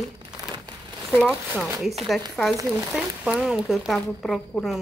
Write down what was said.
Flocão. Esse daqui fazia um tempão que eu tava procurando.